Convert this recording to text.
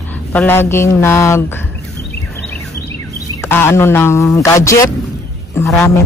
Palaging nag ano ng gadget. Marami.